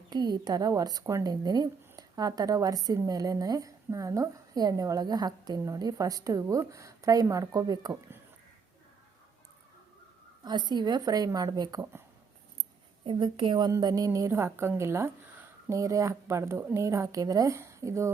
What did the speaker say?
ಈ ಥರ ಒರೆಸ್ಕೊಂಡಿದ್ದೀನಿ. ಆ ಥರ ಒರೆಸಿದ ಮೇಲೇ ನಾನು ಎಣ್ಣೆ ಒಳಗೆ ಹಾಕ್ತೀನಿ ನೋಡಿ. ಫಸ್ಟು ಇವು ಫ್ರೈ ಮಾಡ್ಕೋಬೇಕು, ಹಸಿವೆ ಫ್ರೈ ಮಾಡಬೇಕು. ಇದಕ್ಕೆ ಒಂದು ಹನಿ ನೀರು ಹಾಕೋಂಗಿಲ್ಲ, ನೀರೇ ಹಾಕಬಾರ್ದು. ನೀರು ಹಾಕಿದರೆ ಇದು.